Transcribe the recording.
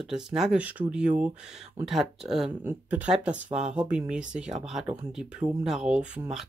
Das Nagelstudio und betreibt das zwar hobbymäßig, aber hat auch ein Diplom darauf und macht